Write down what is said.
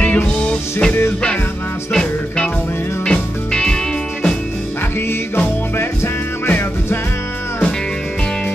New York City's bright lights, they're calling. I keep going back time after time.